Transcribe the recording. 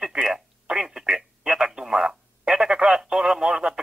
В принципе, я так думаю, это как раз тоже можно.